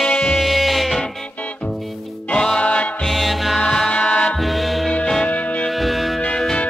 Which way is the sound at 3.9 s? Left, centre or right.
Left.